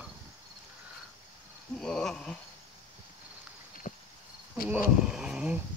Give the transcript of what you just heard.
అమ్మా. అమ్మా.